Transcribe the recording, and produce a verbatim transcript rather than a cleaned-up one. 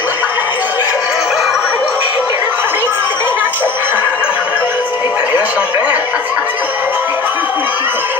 Hey, Patty, that's not bad.